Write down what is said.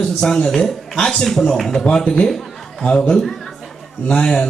Song அது action பண்ணுவாங்க அந்த பாட்டுக்கு. அவர்கள்.